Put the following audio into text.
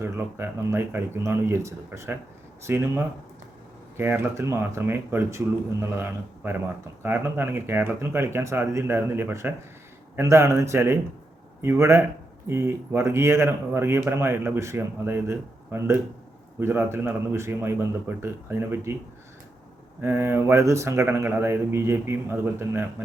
ഭാഷകളിലൊക്കെ നന്നായി കളിക്കുമെന്നാണ് വിചാരിച്ചത്. പക്ഷേ സിനിമ കേരളത്തിൽ മാത്രമേ കളിച്ചുള്ളൂ എന്നുള്ളതാണ് പരമാർത്ഥം. കാരണം എന്താണെങ്കിൽ കേരളത്തിലും കളിക്കാൻ സാധ്യതയുണ്ടായിരുന്നില്ല. പക്ഷേ എന്താണെന്ന് വെച്ചാൽ ഇവിടെ ഈ വർഗീയപരമായിട്ടുള്ള വിഷയം, അതായത് പണ്ട് ഗുജറാത്തിൽ നടന്ന വിഷയവുമായി ബന്ധപ്പെട്ട് അതിനെപ്പറ്റി വലത് സംഘടനകൾ, അതായത് BJPയും അതുപോലെ തന്നെ.